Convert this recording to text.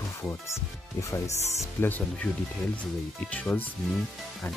Votes. If I place on view details, it shows me and